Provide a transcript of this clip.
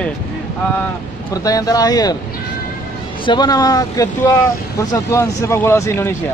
Pertanyaan terakhir. Siapa nama Ketua Persatuan Sepak Bola se-Indonesia?